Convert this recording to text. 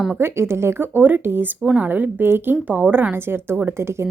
നമുക്ക് ഇതിലേക്ക് 1 ടീസ്പൂൺ അളവിൽ ബേക്കിംഗ് പൗഡറാണ് ചേർത്ത് കൊടുത്തിരിക്കുന്നത്.